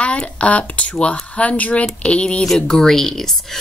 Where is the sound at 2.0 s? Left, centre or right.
Left.